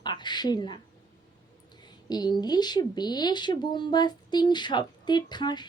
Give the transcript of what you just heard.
আসে না। ইংলিশ বেশ বোম্বাস্টিং শব্দে ঠাঁস।